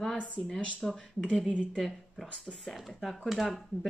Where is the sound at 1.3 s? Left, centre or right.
Centre.